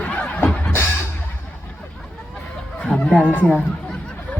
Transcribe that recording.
ขำดังเชียว